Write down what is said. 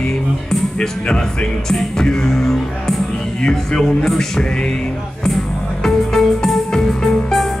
It's nothing to you, you feel no shame.